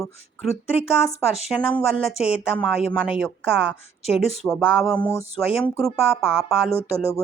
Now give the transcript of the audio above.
కృత్రికా స్పర్శనం వల్ల చేత మన యొక్క చెడు స్వభావము, స్వయం కృప పాపాలు తొలగు.